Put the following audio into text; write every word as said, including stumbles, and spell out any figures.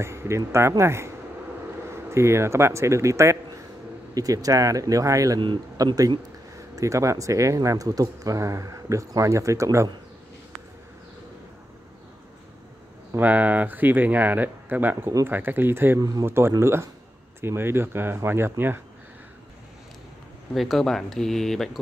Đến tám ngày thì các bạn sẽ được đi test, đi kiểm tra đấy. Nếu hai lần âm tính thì các bạn sẽ làm thủ tục và được hòa nhập với cộng đồng. Và khi về nhà đấy, các bạn cũng phải cách ly thêm một tuần nữa thì mới được hòa nhập nhá. Về cơ bản thì bệnh